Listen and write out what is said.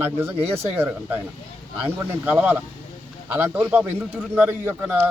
నాకు నిజంగా ఏఎస్ఐ గారు అంటే ఆయన కూడా నేను కలవాలా. అలాంటి వాళ్ళు పాపం ఎందుకు తిరుగుతున్నారు ఈ యొక్క?